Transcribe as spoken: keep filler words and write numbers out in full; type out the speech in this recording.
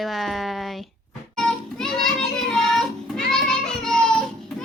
Bye.